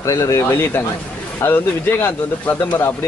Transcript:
Trailer வெளியிட்டாங்க. அது வந்து விஜயகாந்த் வந்து பிரதமர் அப்படி.